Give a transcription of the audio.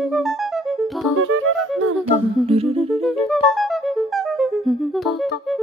(no speech)